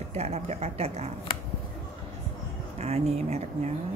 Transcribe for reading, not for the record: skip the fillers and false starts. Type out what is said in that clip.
Bedak lah, bedak padat. Nah, ini mereknya.